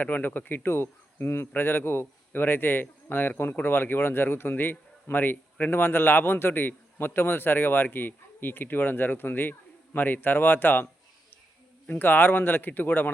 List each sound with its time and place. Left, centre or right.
0.0 s speech: left
11.9 s speech: left